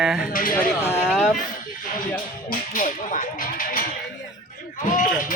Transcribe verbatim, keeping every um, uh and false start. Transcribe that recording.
สวัสดีครับ